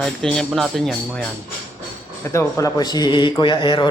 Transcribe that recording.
Tingnan po natin yan, mga yan. Ito pala po si Kuya Errol.